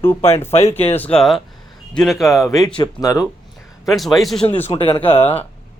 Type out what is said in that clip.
2.5 కేజెస్గా దీని యొక్క వెయిట్ చెప్తున్నారు. ఫ్రెండ్స్, వయసు విషయం తీసుకుంటే కనుక.